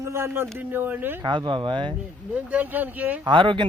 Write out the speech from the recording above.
అన్నం తినేవాడిని. కాదు బాబాయ్, నేను తినటానికి ఆరోగ్యం.